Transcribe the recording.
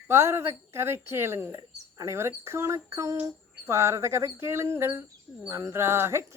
பாரத கதை கேளுங்கள். அனைவருக்கும் வணக்கம். பாரத கதை கேளுங்கள், நன்றாக.